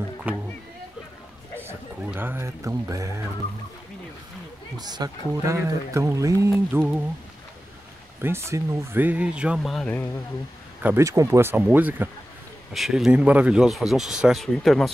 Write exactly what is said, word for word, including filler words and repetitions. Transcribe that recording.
Sakura é tão belo, o Sakura é tão lindo. Pense no verde e amarelo. Acabei de compor essa música, achei lindo, maravilhoso, fazer um sucesso internacional.